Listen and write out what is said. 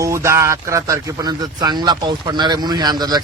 9, 10, 11 तारखेपर्यंत चांगला पाऊस पडणार आहे, म्हणून हे अंदाज.